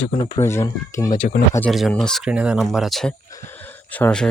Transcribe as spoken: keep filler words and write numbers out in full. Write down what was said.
যে কোনো প্রয়োজন কিংবা যে কোনো কাজের জন্য স্ক্রিনে দেওয়া নাম্বার আছে, সরাসরি।